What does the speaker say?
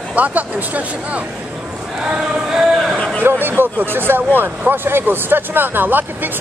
Lock up and stretch him out. You don't need both hooks, just that one. Cross your ankles, stretch them out now. Lock your feet.